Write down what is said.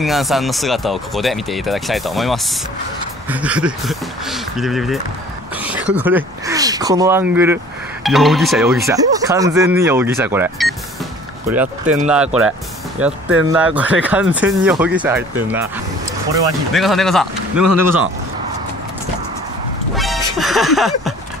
アンさんの姿をここで見ていただきたいと思います。見て見て見て。これ、このアングル、容疑者容疑者、完全に容疑者。これやってんな、これやってんな、これ完全に容疑者入ってんな。これはひどい。レンガさん、レンガさん、レンガさん、レンガさん。